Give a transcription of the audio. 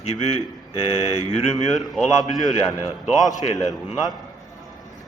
Gibi yürümüyor olabiliyor yani. Doğal şeyler bunlar.